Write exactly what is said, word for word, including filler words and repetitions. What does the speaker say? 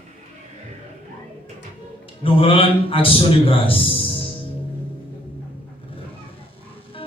Nous rendons action de grâce.